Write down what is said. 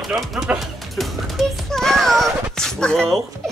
You're slow. Slow?